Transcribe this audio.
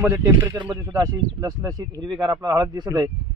मध्ये टेम्परेचरमध्ये सुद्धा अशी लसलशीत हिरवीगार आपल्याला हळद दिसत आहे.